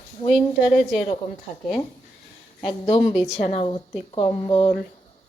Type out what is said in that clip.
উইন্টারে যেরকম থাকে, একদম বিছানা ভর্তি কম্বল।